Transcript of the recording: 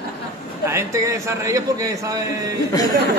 La gente que se ha reído es porque sabe.